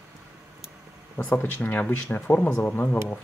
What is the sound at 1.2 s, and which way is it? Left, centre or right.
Speech, left.